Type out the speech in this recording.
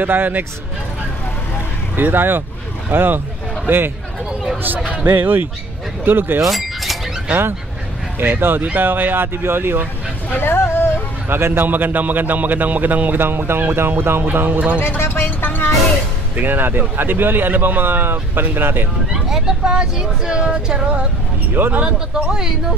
Dito tayo next. Dito tayo. Ano? Be. Be, uy. Tulog kayo? Ha? Eto, dito tayo kay Ate Bioli, oh. Hello! Magandang, magandang, magandang, magandang, magandang, magandang, magandang, magandang, magandang, magandang, magandang. Maganda pa yung tanghali. Tingnan natin. Ate Bioli, ano bang mga paninda natin? Eto pa, Shih Tzu, charot. Yun, oh. Parang totoo eh, no?